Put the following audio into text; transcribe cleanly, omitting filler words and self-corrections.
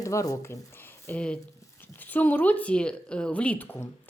2 роки. В цьому році, влітку,